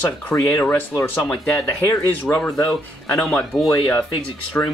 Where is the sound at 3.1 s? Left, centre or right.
Left.